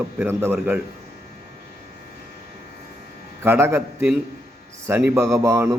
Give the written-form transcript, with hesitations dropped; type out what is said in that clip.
பிறந்தவர்கள். கடகத்தில் சனி பகவானும்.